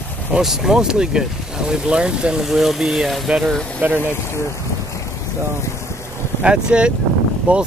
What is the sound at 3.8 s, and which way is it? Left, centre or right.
Speech, right.